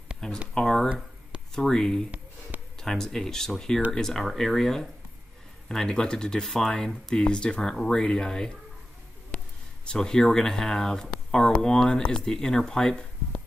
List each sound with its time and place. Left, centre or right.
0.2 s speech: centre
7.2 s speech: centre
9.3 s a sound: left
9.8 s speech: centre